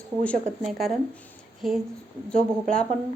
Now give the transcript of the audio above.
होऊ शकत नाही, कारण हे जो भोपळा आपण.